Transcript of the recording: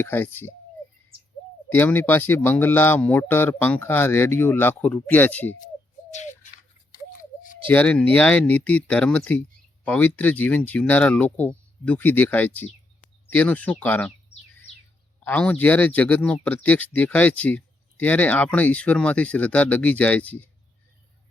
દેખાય છે. તેમની પાસે બંગલા, મોટર, પંખા, રેડિયો, લાખો રૂપિયા છે. જ્યારે ન્યાય, નીતિ, ધર્મથી પવિત્ર જીવન જીવનારા લોકો દુઃખી દેખાય છે. તેનું શું કારણ? આવું જ્યારે જગતમાં પ્રત્યક્ષ દેખાય છે ત્યારે આપણે ઈશ્વરમાંથી શ્રદ્ધા ડગી જાય છે.